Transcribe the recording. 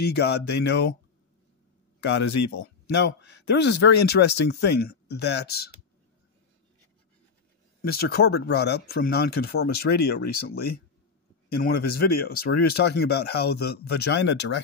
God, they know God is evil. Now, there's this very interesting thing that Mr. Corbett brought up from Nonconformist Radio recently in one of his videos, where he was talking about how the vagina